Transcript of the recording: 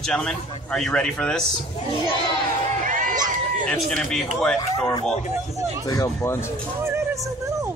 Gentlemen, are you ready for this? It's going to be quite adorable. Take a bunch. Oh my God, it's so little.